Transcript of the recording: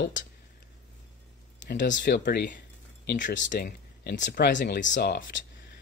It does feel pretty interesting and surprisingly soft.